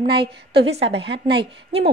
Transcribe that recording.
Nay tôi viết ra bài hát này như một.